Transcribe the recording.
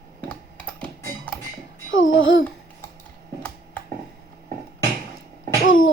Allah'ım. Allah.